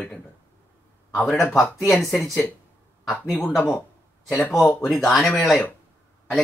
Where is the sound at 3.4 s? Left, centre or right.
Left.